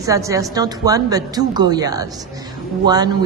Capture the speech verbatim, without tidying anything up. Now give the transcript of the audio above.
That there's not one but two Goyas. One.